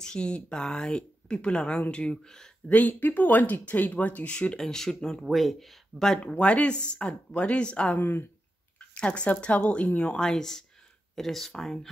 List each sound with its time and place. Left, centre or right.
0.0 s speech: centre
2.7 s speech: left
4.6 s speech: centre
5.2 s speech: centre
6.1 s speech: left
7.9 s speech: left
8.7 s speech: left; by 11.9 s centre